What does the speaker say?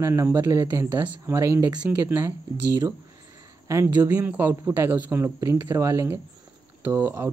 Number ले लेते हैं 10, हमारा इंडेक्सिंग कितना है 0, एंड जो भी हमको आउटपुट आएगा उसको हम लोग प्रिंट करवा लेंगे। तो।